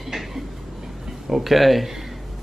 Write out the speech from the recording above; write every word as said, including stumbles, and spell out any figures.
Okay.